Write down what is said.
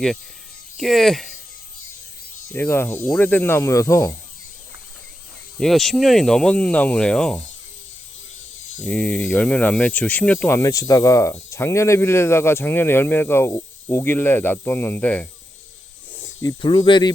이게 꽤 얘가 오래된 나무여서 얘가 10년이 넘은 나무네요. 이 열매는 안 맺히고 10년 동안 안 맺히다가 작년에 빌려다가 작년에 열매가 오길래 놔뒀는데, 이 블루베리.